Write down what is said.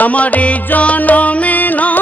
আমার এই জনমে।